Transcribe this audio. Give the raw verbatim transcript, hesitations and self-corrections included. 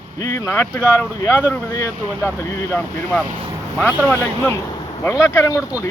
ഈ നാട്ടുകാരോട് യാതൊരു വിധേയത്വമില്ലാത്ത രീതിയിലാണ് പെരുമാറുന്നത്. മാത്രമല്ല, ഇന്നും വെള്ളക്കരം കൊടുത്തുകൊണ്ട്.